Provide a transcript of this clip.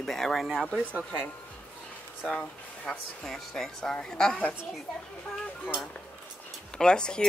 Bad right now, but it's okay. So the house is clean today. Sorry. Oh, that's cute. Well, that's cute.